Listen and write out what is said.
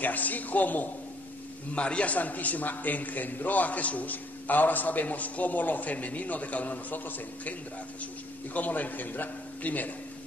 Que así como María Santísima engendró a Jesús, ahora sabemos cómo lo femenino de cada uno de nosotros engendra a Jesús. ¿Y cómo lo engendra? Primero,